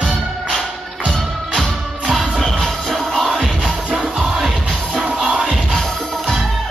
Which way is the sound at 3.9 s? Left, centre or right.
Right.